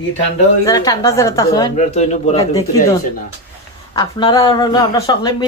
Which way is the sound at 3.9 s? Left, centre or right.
Centre.